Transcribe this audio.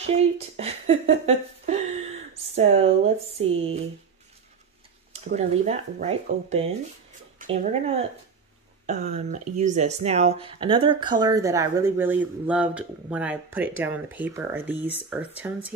Shaped. So let's see. I'm going to leave that right open and we're going to use this. Now, another color that I really, really loved when I put it down on the paper are these earth tones.